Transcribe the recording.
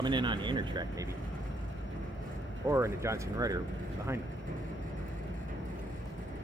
Coming in on the inner track, maybe. Or in the Johnson Rudder behind them.